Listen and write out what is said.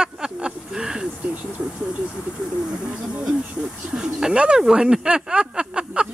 Another one.